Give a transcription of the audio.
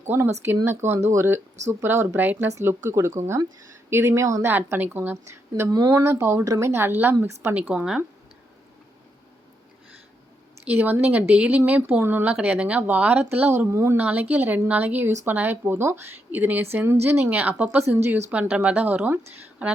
நம்ம ஸ்கின்னுக்கு வந்து ஒரு சூப்பராக ஒரு பிரைட்னஸ் லுக்கு கொடுக்குங்க. இதுவுமே வந்து ஆட் பண்ணிக்கோங்க. இந்த 3 பவுட்ருமே நல்லா மிக்ஸ் பண்ணிக்கோங்க. இது வந்து நீங்கள் டெய்லியுமே போடணும்லாம் கிடையாதுங்க. வாரத்தில் ஒரு 3 நாளைக்கு இல்லை 2 நாளைக்கு யூஸ் பண்ணாவே போதும். இது நீங்கள் செஞ்சு நீங்கள் அப்பப்போ செஞ்சு யூஸ் பண்ணுற மாதிரி தான் வரும். ஆனால்.